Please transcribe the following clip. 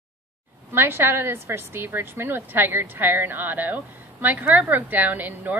My shout out is for Steve Richmond with Tigard Tire and Auto. My car broke down in